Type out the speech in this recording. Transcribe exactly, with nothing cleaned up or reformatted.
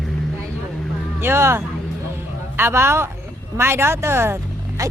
Yo, about my daughter. I.